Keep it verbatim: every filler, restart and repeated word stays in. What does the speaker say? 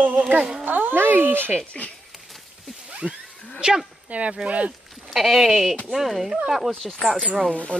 Go. No, you shit. Jump. They're everywhere. Hey, no, that was just, that was wrong.